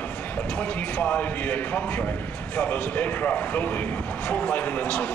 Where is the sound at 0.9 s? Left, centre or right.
Centre.